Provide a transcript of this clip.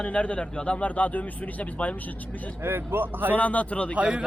Hani neredeler diyor. Adamlar daha dövmüş suyun içinde, biz bayılmışız çıkmışız. Evet, bu Son anda hatırladık yani.